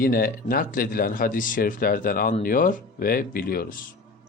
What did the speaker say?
Yine nakledilen hadis-i şeriflerden anlıyor ve biliyoruz.